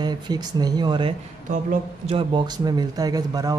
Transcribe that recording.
Fix नहीं हो रहे, तो आप लोग जो है बॉक्स में मिलता है गाइस भरा।